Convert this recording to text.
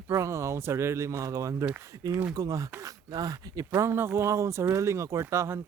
Prank ang akong sarili, mga kawander. Ingon ko nga na i-prank na ko ang akong sarili nga kwartahan.